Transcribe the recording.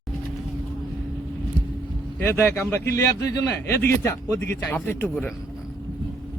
এ দেখ, আমরা ক্লিয়ার দুইজনে, এদিকে চা, ওদিকে চাই। আপনি একটু ঘুরেন।